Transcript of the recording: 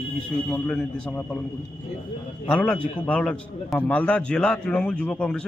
বিশ্বজিৎ মণ্ডলের নির্দেশ আমরা পালন করি। ভালো লাগছে, খুব ভালো লাগছে। মালদা জেলা তৃণমূল যুব কংগ্রেসের।